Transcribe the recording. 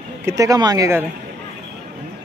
कितने का मांगेगा रे?